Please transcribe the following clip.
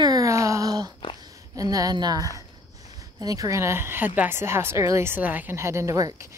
Girl. And then I think we're gonna head back to the house early so that I can head into work.